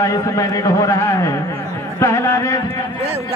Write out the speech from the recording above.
इस समय रेड हो रहा है, पहला रेड।